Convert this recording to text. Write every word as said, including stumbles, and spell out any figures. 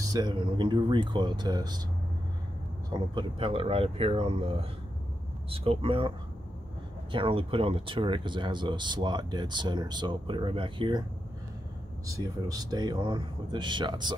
Seven. We're gonna do a recoil test. So I'm gonna put a pellet right up here on the scope mount. Can't really put it on the turret because it has a slot dead center. So I'll put it right back here. See if it'll stay on with this shot. So.